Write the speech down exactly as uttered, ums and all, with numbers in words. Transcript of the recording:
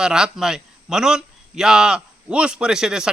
राहत नाही. म्हणून या ऊस परिषदेसाठी.